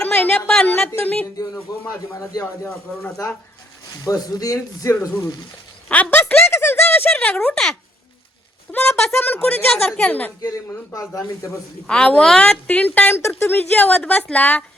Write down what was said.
महिन्या बांधण्यात तुम्ही टेन्शन देऊ नको. माझी मला देवा देवा करून आता बसू दे, शिरड सोडू दे. बसलाय कशाला? जावा शरीराकडे, उठा. तुम्हाला बसा म्हणून कोणी जाजार केलं नाही. जेवण केले म्हणून 5-10 मिनिटं बसली. अव, तीन टाइम तर तुम्ही जेवत बसला.